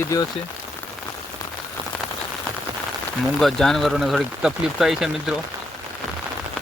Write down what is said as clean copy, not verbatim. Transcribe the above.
દીધો છે. મૂંગા જાનવરોને થોડીક તકલીફ થાય છે મિત્રો.